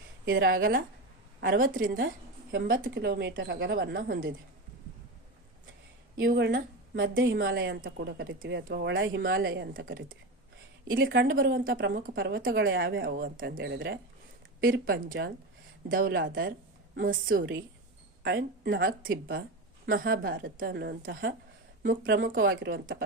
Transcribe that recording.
ಇದರ ಅಗಲ 60ರಿಂದ 80 ಕಿಲೋಮೀಟರ್ ಅಗಲವನ್ನು ಹೊಂದಿದೆ. ಇವುಗಳನ್ನ ಮಧ್ಯ ಹಿಮಾಲಯ ಅಂತ ಕೂಡ ಕರಿತೀವಿ ಅಥವಾ ಒಳ ಹಿಮಾಲಯ ಅಂತ ಕರಿತೀವಿ. ಇಲ್ಲಿ ಕಂಡುಬರುವಂಥ ಪ್ರಮುಖ ಪರ್ವತಗಳು ಯಾವ್ಯಾವು ಅಂತಂದೇಳಿದರೆ ಪಿರ್ ಪಂಜಾಲ್, ದೌಲಾದರ್, ಮಸ್ಸೂರಿ ಆ್ಯಂಡ್ ನಾಗ್ತಿಬ್ಬ, ಮಹಾಭಾರತ ಅನ್ನುವಂತಹ ಪ್ರಮುಖವಾಗಿರುವಂಥ.